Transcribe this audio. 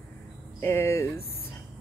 is